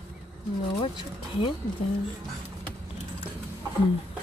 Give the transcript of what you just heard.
No, what you can't do.